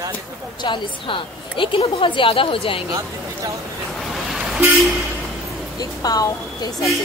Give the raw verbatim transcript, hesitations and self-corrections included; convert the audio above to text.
चालीस। हाँ, एक किलो बहुत ज़्यादा हो जाएंगे। एक पाव के हिसाब से।